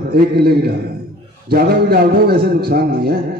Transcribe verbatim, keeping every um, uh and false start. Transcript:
एक किले की डाल, ज़्यादा भी डाल दो वैसे नुकसान नहीं है।